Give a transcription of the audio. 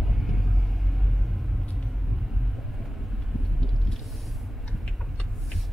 (no speech)